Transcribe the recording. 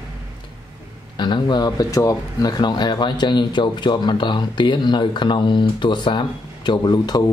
អាហ្នឹងវាភ្ជាប់នៅក្នុង app ហើយអញ្ចឹងយើងចូលភ្ជាប់ម្ដងទៀតនៅក្នុងទូរស័ព្ទចូល Bluetooth។